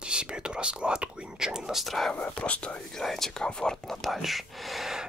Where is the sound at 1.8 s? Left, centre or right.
Centre.